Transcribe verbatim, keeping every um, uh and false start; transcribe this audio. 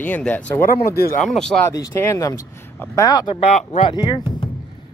End that. So what I'm gonna do is I'm gonna slide these tandems about about right here.